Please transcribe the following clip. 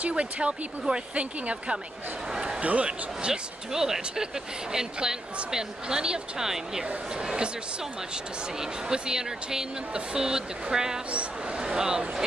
You would tell people who are thinking of coming? Do it. Just do it. And spend plenty of time here, because there's so much to see with the entertainment, the food, the crafts.